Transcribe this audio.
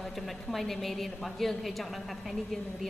ចំណុចថ្មីនៃមេរៀនរបស់យើង។ គេចង់ដឹងថាថ្ងៃនេះយើងនឹងរៀន